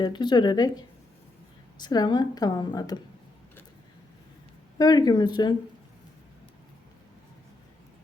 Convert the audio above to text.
Düz örerek sıramı tamamladım. Örgümüzün